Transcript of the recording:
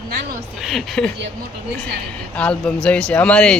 નાનો છે, હજી એક મોટો નિશાળે ગયો. આલ્બમ જોઈ છે અમારે.